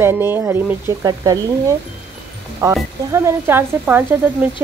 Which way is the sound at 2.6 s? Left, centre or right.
Right.